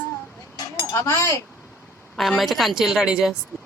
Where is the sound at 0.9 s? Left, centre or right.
Left.